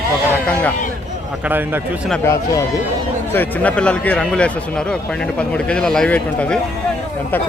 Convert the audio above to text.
ఒక రకంగా అక్కడ ఇందాక చూసిన బ్యాచ్ అది. సో ఈ చిన్నపిల్లలకి రంగులు వేసేస్తున్నారు. ఒక 12-13 కేజీల లైవ్ వెయిట్ ఉంటుంది. ఎంత.